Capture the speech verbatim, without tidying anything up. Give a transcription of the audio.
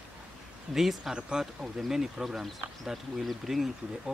These are part of the many programs that will bring into the.